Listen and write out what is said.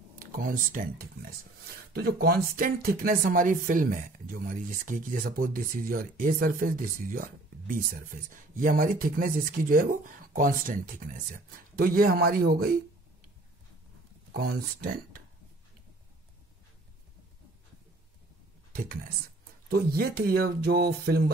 Constant thickness. तो जो constant thickness हमारी फिल्म है, जो हमारी जिसकी कि suppose this is your A surface, this is your B surface, ये हमारी थिकनेस इसकी जो है वो कांस्टेंट थिकनेस है। तो ये हमारी हो गई कांस्टेंट थिकनेस। तो ये थी ये जो फिल्म।